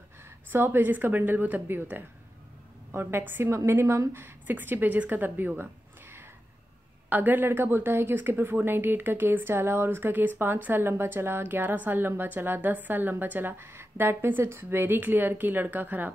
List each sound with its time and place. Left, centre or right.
0.2 s a woman's voice: right